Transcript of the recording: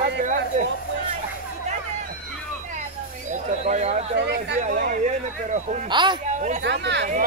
Este pollo antes decía, ya viene, pero un ¿Ah?